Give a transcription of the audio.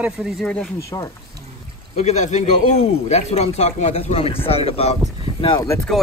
For these iridescent sharks. Look at that thing go. Ooh, that's what I'm talking about. That's what I'm excited about. Now, let's go.